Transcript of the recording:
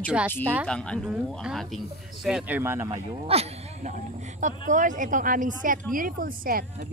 Justa? Chic ang ano, ang ating great Hermana Mayor. Na ano. Of course, itong aming set, beautiful set.